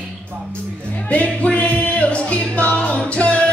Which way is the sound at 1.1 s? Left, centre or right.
Left.